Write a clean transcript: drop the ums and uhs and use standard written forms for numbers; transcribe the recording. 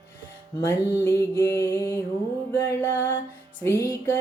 ಮಲ್ಲಿಗೆ ಹೂಗಳ.